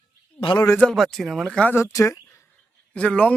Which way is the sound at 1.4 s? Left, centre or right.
Centre.